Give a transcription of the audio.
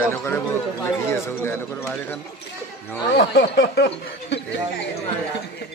Leno kore bo likhiye sab leno kore baje kan.